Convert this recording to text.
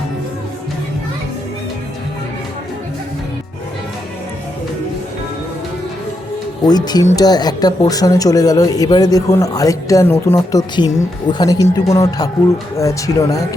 ওই থিমটা একটা পোর্শনে চলে গেল। এবারে দেখুন আরেকটা নতুনত্ব থিম, ওখানে কিন্তু কোনো ঠাকুর ছিল না।